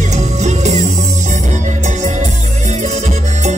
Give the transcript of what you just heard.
(no speech)